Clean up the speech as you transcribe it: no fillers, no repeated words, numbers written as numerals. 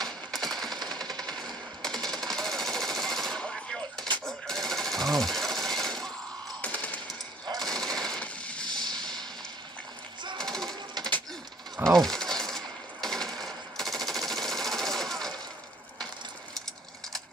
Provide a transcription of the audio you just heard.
Au. Au.